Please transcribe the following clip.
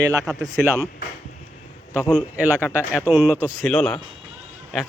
এলাকাতে ছিলাম তখন এলাকাটা এত উন্নত ছিল না।